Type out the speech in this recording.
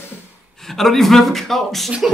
I don't even have a couch.